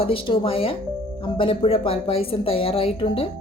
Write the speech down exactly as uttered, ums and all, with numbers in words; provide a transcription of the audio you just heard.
സ്വാദിഷ്ടവുമായ അമ്പലപ്പുഴ പാൽപ്പായസം തയ്യാറായിട്ടുണ്ട്.